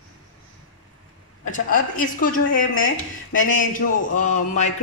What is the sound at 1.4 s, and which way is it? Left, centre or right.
Speech, left.